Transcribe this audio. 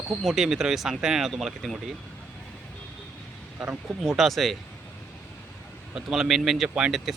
खूप मोठी आहे मित्र, हे सांगता नाही ना तुम्हाला किती मोठी आहे. कारण खूप मोठं असं आहे. पण तुम्हाला मेन मेन जे पॉईंट आहेत ते.